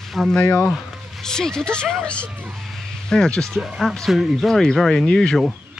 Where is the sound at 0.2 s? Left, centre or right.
Centre.